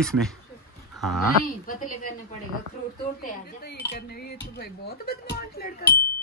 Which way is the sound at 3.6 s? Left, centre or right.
Left.